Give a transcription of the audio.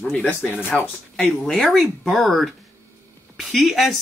For me, that's staying in the house. A Larry Bird PSA.